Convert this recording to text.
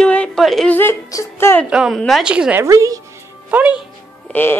But is it just that magic is in every pony?